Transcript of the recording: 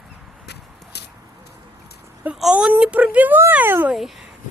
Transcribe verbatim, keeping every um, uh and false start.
А он непробиваемый.